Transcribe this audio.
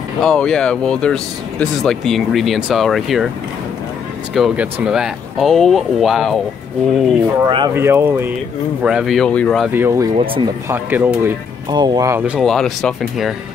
Oh yeah, well this is like the ingredients aisle right here. Let's go get some of that. Oh wow. Ooh. Ravioli. Ooh. Ravioli, ravioli. What's in the pocket-oli? Oh wow, there's a lot of stuff in here.